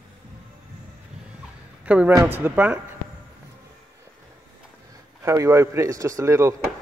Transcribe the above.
Coming round to the back, how you open it is just a little